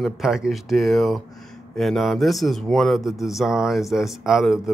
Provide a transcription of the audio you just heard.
The package deal. And this is one of the designs that's out of the